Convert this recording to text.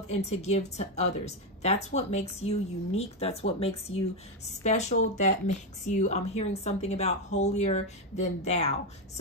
And to give to others. That's what makes you unique. That's what makes you special. That makes you, I'm hearing something about holier than thou.